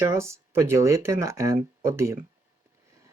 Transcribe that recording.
Час поділити на N1.